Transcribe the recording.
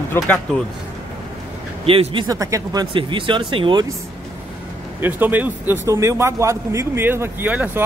Vamos trocar todos. E aí, o Sbissa tá aqui acompanhando o serviço, senhoras e senhores. Eu estou meio magoado comigo mesmo aqui, olha só.